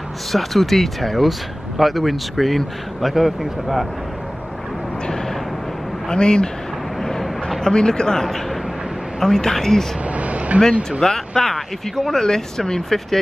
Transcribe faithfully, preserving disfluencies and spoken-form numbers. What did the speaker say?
Subtle details, like the windscreen, like other things like that. I mean, I mean, look at that. I mean, that is mental. That, that, if you go on a list, I mean, fifty-eight.